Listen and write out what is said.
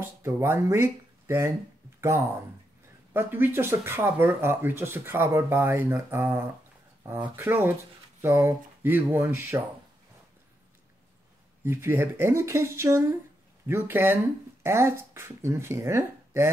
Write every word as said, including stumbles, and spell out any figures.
The one week, then gone. But we just cover, uh, we just cover by uh, uh, clothes, so it won't show. If you have any question, you can ask in here. Then.